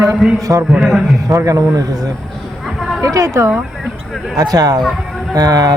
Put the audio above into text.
সর পড়ে। সর কেন মনে হইতেছে? এটাই তো। আচ্ছা।